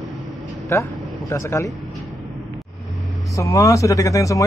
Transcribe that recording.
Udah, mudah sekali. Semua sudah dikencangin semua.